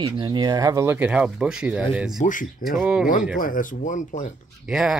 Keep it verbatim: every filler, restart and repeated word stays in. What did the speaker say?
And then you have a look at how bushy that Nice is. Bushy. Yeah. One Totally different. plant. That's one plant. Yeah.